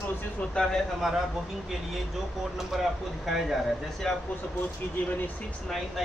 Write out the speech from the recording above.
Process होता है हमारा बुकिंग के लिए, जो कोड नंबर आपको दिखाया जा रहा है, जैसे आपको सपोज कीजिए मैंने 699।